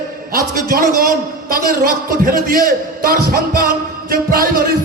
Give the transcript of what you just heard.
আজকে জনগণ তাদের রক্ত ঢেলে দিয়ে তার সন্তান যে প্রাইমারি।